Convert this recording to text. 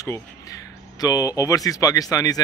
को। तो overseas Pakistanis हैं।